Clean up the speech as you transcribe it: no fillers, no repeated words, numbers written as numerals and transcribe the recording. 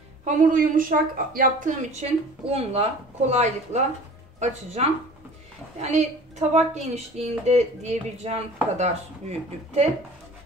Hamuru yumuşak yaptığım için unla kolaylıkla açacağım. Yani tabak genişliğinde diyebileceğim kadar büyüklükte.